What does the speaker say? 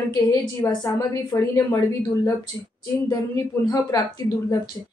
કે હે જીવા, સામગ્રી ફરીને મળવી દુર્લભ છે. જૈન ધર્મની પુનઃપ્રાપ્તિ દુર્લભ છે.